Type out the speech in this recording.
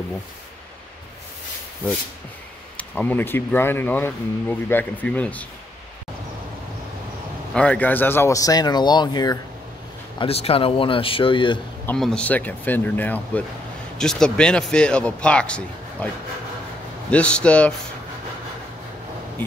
But I'm gonna keep grinding on it, and we'll be back in a few minutes. All right, guys, as I was sanding along here, I just kind of want to show you, I'm on the second fender now, but just the benefit of epoxy. Like this stuff,